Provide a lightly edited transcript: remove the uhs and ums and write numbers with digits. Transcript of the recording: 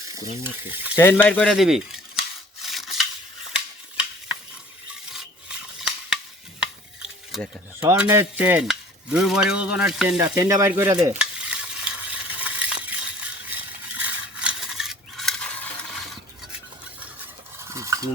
Chain বাইর করে দিবি। স্বর্ণের চেন, 2 ভরি ওজনের চেনটা বাইর করে দে।